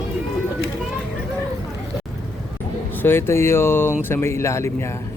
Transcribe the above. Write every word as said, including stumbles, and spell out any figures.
So ito yung sa may ilalim niya.